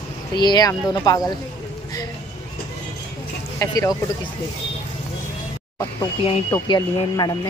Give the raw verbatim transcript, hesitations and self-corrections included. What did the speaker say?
तो ये है हम दोनों पागल। ऐसी रहो, फोटो खींच ले। और टोपियाँ ही टोपियाँ ली हैं इन मैडम ने।